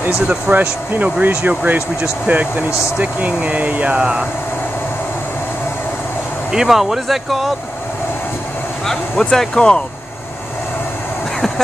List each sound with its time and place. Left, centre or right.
0.3 s speech: right
6.5 s speech: centre
8.8 s speech: centre